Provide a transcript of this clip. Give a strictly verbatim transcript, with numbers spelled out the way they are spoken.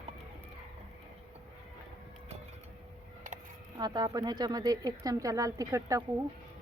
आता आपण ह्याच्यामध्ये एक चमचा लाल तिखट टाकू.